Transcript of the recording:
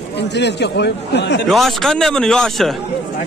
Internetga qo'yib. Yoshi qanday buni yoshi?